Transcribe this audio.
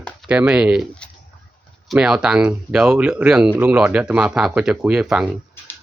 แกไม่เอาตังค์เดี๋ยวเรื่องลุงหลอดเดี๋ยวอาตมาภาพก็จะคุยให้ฟัง